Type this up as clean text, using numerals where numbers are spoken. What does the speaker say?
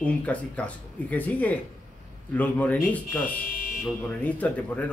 Un cacicazgo. Y que sigue los morenistas de Moreno.